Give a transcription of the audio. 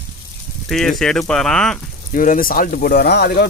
DS எடுப்பாராம். இவர் வந்து salt போடுவாராம். அதுக்கப்புறம்.